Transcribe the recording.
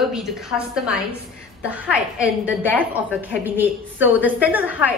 Will be to customize the height and the depth of your cabinet. So the standard height